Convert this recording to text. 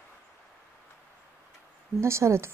نشرت.